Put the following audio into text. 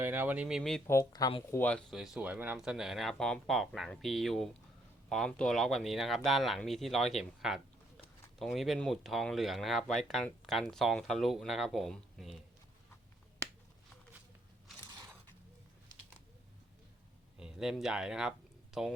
เลยนะวันนี้มีมีดพกทำครัวสวยๆ มานำเสนอนะครับ พร้อมปลอกหนัง PU พร้อมตัวล็อกแบบนี้นะครับ ด้านหลังมีที่ร้อยเข็มขัด ตรงนี้เป็นหมุดทองเหลืองนะครับ ไว้กันซองทะลุนะครับผมนี่ เล่มใหญ่นะครับตรง